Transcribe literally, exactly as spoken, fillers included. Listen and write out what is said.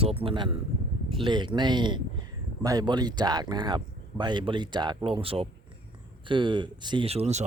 ศพมื้อนั้น เลขใน ใบบริจาคนะครับ ใบบริจาคโลงศพ คือ สี่ศูนย์สอง.